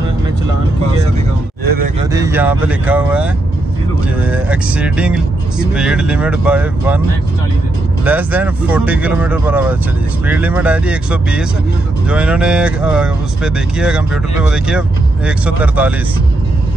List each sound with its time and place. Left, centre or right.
1.6 s a sound: right
2.1 s speech: centre
8.0 s speech: centre